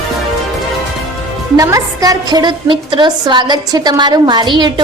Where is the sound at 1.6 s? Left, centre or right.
Centre.